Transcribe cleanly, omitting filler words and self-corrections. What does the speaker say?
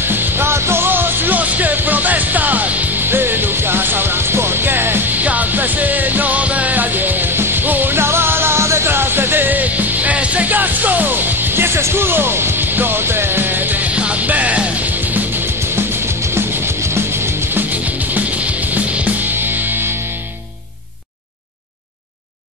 A todos los que protestan y nunca sabrás por qué, campesino de ayer, una bala detrás de ti, ese casco y ese escudo no te dejan ver.